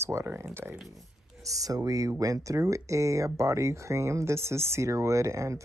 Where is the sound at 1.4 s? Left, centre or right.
Right.